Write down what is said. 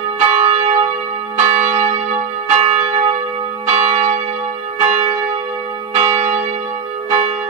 (no speech)